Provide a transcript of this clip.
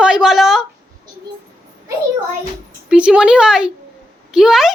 হয় বলো? পিসিমণি হয়। কি হয়?